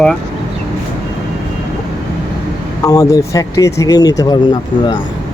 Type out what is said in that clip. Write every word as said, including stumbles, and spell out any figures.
আমাদের ফ্যাক্টরি থেকেও নিতে পারবেন আপনারা।